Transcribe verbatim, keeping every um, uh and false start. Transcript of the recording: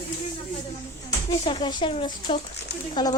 Neyse arkadaşlar, burası çok kalabalık.